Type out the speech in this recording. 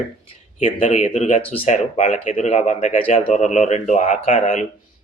ఇద్దరు ఎదురుగా చూశారు. వాళ్ళకెదురుగా 100 గజాల దూరంలో రెండు ఆకారాలు.